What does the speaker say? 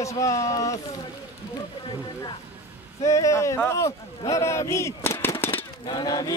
いします。せーの、ななみ。ななみ。